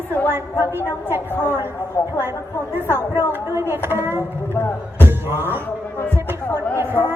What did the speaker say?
สุวรรณพร้อมพี่น้องจันทรถวายบังคมทั้งสองพระองค์ด้วยเบคะ ผมฉันเป็นคนเบคะ